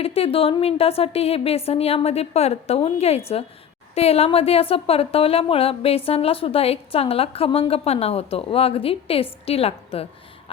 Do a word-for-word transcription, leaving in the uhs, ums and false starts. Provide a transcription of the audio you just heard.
दीड ते दोन मिनिटासाठी हे बेसन यामध्ये परतवून घ्यायचं. तेलामध्ये असं परतवल्यामुळं बेसनला सुद्धा एक चांगला खमंगपणा होतो व अगदी टेस्टी लागतं.